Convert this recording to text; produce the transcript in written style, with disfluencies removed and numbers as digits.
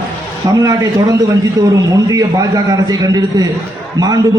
தமிழ்நாட்டை தொடர்ந்து வஞ்சித்து வரும் ஒன்றிய பாஜக அரசை கண்டித்து மாண்பு.